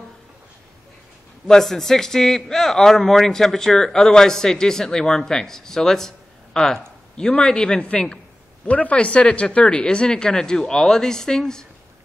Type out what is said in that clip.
Less than 60, autumn morning temperature, otherwise say decently warm, thanks. So let's, you might even think, what if I set it to 30? Isn't it going to do all of these things?